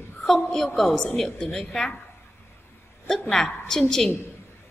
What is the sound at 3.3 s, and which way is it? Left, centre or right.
Speech, centre.